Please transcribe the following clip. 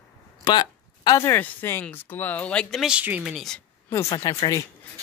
But other things glow, like the Mystery Minis. Move, Funtime Freddy.